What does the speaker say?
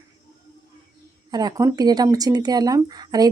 আর এখন পিঁড়েটা মুছে নিতে এলাম। আর এই।